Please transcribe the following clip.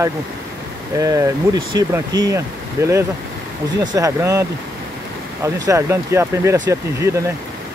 Murici, Branquinha, beleza? Usina Serra Grande, a usina Serra Grande que é a primeira a ser atingida, né?